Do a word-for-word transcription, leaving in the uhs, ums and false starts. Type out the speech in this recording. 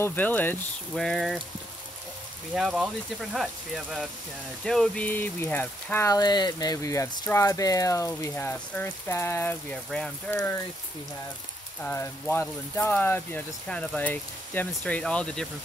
Village where we have all these different huts. We have a, an adobe, we have pallet, maybe we have straw bale, we have earth bag, we have rammed earth, we have um, wattle and daub, you know, just kind of like demonstrate all the different